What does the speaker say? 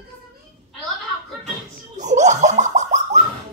I love how.